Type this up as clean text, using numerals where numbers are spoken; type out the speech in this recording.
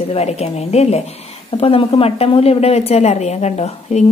ഇത് വരയ്ക്കാൻ വേണ്ടി അല്ലേ. അപ്പോൾ നമുക്ക് മട്ടമൂല ഇവിടെ വെച്ചാൽ അറിയാം, കണ്ടോ,